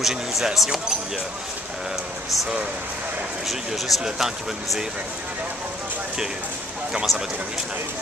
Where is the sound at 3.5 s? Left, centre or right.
Centre.